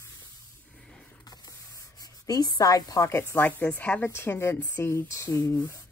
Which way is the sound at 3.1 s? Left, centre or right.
Left.